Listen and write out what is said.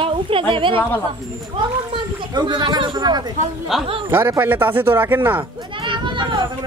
আরে পাইলে তো আছে তো, রাখেন না।